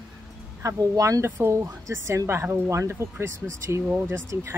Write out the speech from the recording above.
Have a wonderful December. Have a wonderful Christmas to you all, just in case.